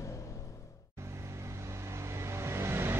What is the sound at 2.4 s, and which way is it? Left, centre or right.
Vehicle, right.